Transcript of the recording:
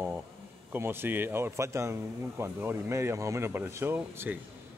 cómo sigue. Ahora faltan, ¿cuánto? Una hora y media más o menos para el show. Sí.